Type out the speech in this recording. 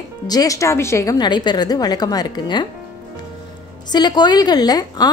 ஜேஷ்டாபிஷேகம் நடைபெறது வழக்கமாக இருக்குங்க. சில கோயில்களில்